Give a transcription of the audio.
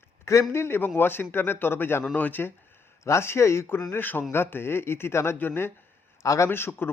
Kremlin এবং ওয়াশিংটনের তরফে জানানো হয়েছে, রাশিয়া ইউক্রেনের সংঘাতে ইতি টানার জন্য আগামী শুক্রবার।